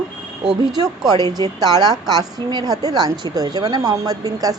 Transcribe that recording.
অভিযোগ করে যে তারা কাসিমের হাতে লাঞ্ছিত হয়েছে, মানে মোহাম্মদ বিন কাসিম।